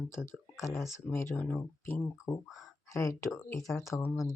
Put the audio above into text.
Colours maroon, pink, red ಈ ಥರ ತೊಗೊಂಬಂದು.